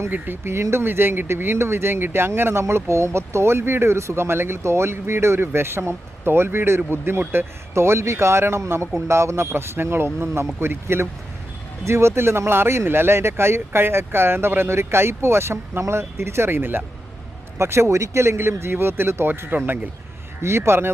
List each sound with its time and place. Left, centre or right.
0.1 s speech: right
7.7 s speech: right
17.6 s speech: right
20.4 s speech: right